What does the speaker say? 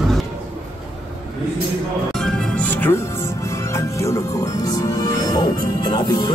Squirrels and unicorns. Oh, and I've been.